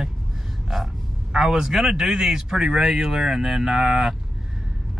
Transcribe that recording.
I was gonna do these pretty regular, and then I